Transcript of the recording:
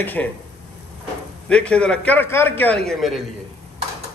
देखें देखें जरा, क्या कर क्या रही है मेरे लिए।